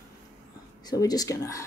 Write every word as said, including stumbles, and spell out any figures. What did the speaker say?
So we're just gonna